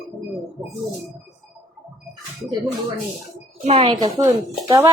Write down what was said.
ไม่ใช่ทุ่มวันนี้ ไม่ก็ขึ้นแต่ว่า